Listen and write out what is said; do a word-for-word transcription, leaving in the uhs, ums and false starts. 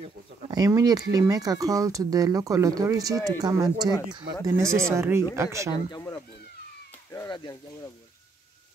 I immediately make a call to the local authority to come and take the necessary action.